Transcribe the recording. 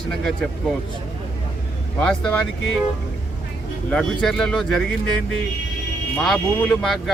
చెప్పుకోవచ్చు. వాస్తవానికి లగచర్లలో జరిగింది ఏంది? మా భూములు మాకు.